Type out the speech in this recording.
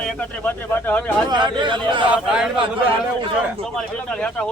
31, 32, 32, 38, 44, 44, 45, 45.